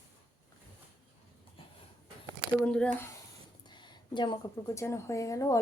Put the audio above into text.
তো বন্ধুরা, জামা কাপড় গোছানো হয়ে গেল।